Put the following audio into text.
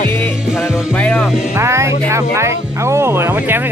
สนับสนุนไปเนาะ ได้ครับ ได้ เอามาแจมด้วย